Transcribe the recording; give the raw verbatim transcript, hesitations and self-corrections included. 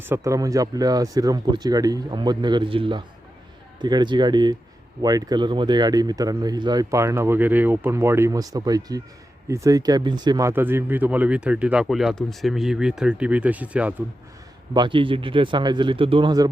सतरा म्हणजे आपल्या श्रीरामपूरची गाडी, अहमदनगर जिल्हा तिकडची गाडी आहे. व्हाईट कलरमध्ये गाडी मित्रांनो. हिला पाळणा वगैरे, ओपन बॉडी मस्तपैकी. हिचंही कॅबिन सेम, आता जी मी तुम्हाला व्ही थर्टी दाखवली आतून, सेम ही व्ही थर्टी बी तशीच आहे आतून. बाकी जी डिटेल्स सांगायची झाली तर दोन हजार.